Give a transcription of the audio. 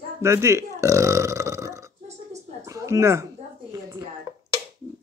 Daddy. Μέσω της πλατφόρμας Ναι. του gov.gr.